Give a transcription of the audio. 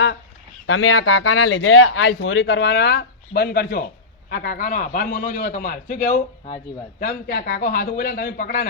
તમે આ કાકાના લીધે આ ચોરી કરવાના બંધ કરશો. આ કાકાનો આભાર માનો છો તમારે. શું કેવું? સાચી વાત. કેમ કે આ કાકો હાથું બોલે ને તમે પકડા.